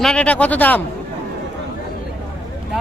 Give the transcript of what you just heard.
আপনার এটা কত দাম?